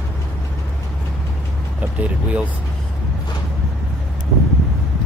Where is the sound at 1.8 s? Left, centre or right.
Centre.